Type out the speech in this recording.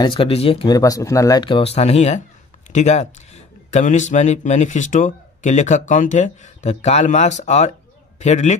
Manage कर लीजिए कि मेरे पास उतना लाइट का व्यवस्था नहीं है, ठीक है। कम्युनिस्ट मैनिफेस्टो के लेखक कौन थे? तो कार्ल मार्क्स और फ्रेडरिक।